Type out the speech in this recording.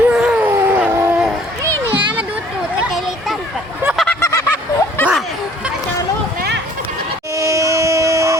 นี่เนี่ยมาดูตูด skeleton ก่อน เจอลูกแล้ว